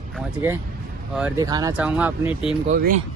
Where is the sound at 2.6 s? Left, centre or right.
Right.